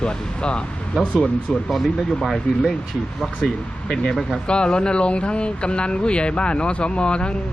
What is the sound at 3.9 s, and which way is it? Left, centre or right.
Speech, left.